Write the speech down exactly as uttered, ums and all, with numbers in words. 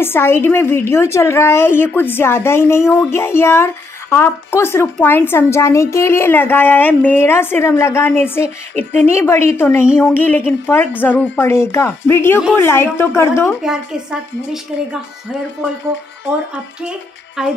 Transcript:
Side में video चल रहा है, ये कुछ ज़्यादा ही नहीं हो गया यार? आपको सिर्फ पॉइंट समझाने के लिए लगाया है। मेरा सीरम लगाने से इतनी बड़ी तो नहीं होगी, लेकिन फ़र्क ज़रूर पड़ेगा। वीडियो को लाइक तो कर दो। प्यार के साथ नरिश करेगा हेयर फॉल को और आपके आई।